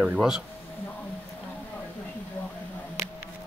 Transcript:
There he was.